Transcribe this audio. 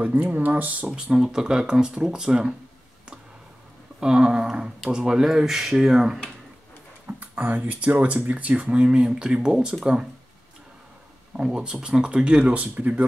Под ним у нас, собственно, вот такая конструкция, позволяющая юстировать объектив. Мы имеем три болтика. Вот, собственно, кто гелиосы перебирал.